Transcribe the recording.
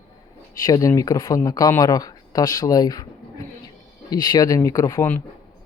Ще один мікрофон на камерах та шлейф. І ще один мікрофон.